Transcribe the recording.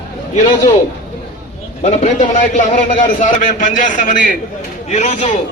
ఈరోజు మన ప్రీతమ నాయకులు అమరన్న గారు సార్ మేము పనిచేస్తామని ఈరోజు.